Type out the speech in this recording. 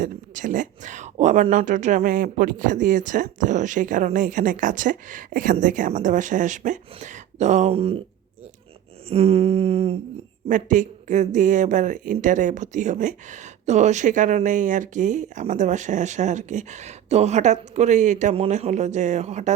ছেলে, ও আবার নটরডেমে পরীক্ষা দিয়েছে, তো সেই কারণে এখানে কাছে, এখান থেকে আমাদের বাসায় আসবে। তো ম্যাট্রিক দিয়ে এবার ইন্টারে ভর্তি হবে, তো সে কারণেই আর কি আমাদের বাসায় আসা আর কি। তো হঠাৎ করেই এটা মনে হলো যে হঠাৎ।